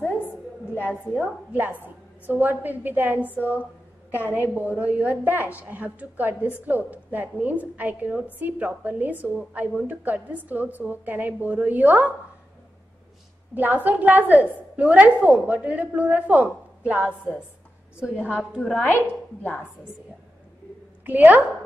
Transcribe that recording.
Glassier, glassy. So what will be the answer? Can I borrow your dash? I have to cut this cloth. That means I cannot see properly. So I want to cut this cloth. So can I borrow your glass or glasses? Plural form. What will the plural form? Glasses. So you have to write glasses here. Clear?